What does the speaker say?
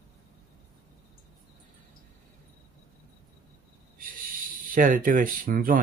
线的这个形状。